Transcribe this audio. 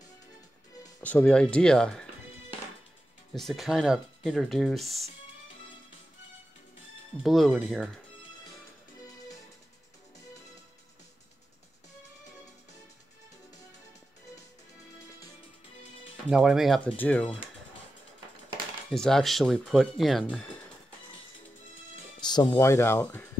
So the idea is to kind of introduce blue in here. Now what I may have to do is actually put in some white out.